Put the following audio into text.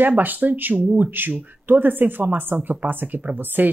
É bastante útil toda essa informação que eu passo aqui para vocês.